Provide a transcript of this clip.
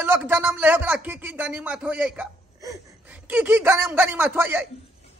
लोग जन्म ले ओकरा की की गनीमत होइए का, की की गनीमत होइए।